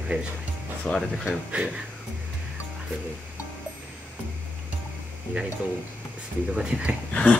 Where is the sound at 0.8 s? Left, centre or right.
Centre.